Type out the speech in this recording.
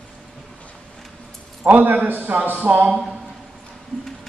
All that is transformed.